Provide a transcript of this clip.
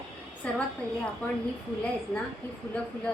सर्वात पहिले आपण ही फुलं आहेत ना, ही फुलं फुलं.